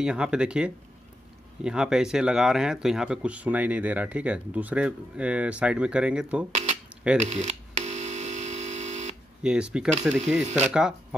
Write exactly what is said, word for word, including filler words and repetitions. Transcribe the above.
यहाँ पे देखिए, यहाँ पे ऐसे लगा रहे हैं तो यहाँ पे कुछ सुनाई नहीं दे रहा, ठीक है। दूसरे साइड में करेंगे तो ये देखिए, ये स्पीकर से देखिए इस तरह का।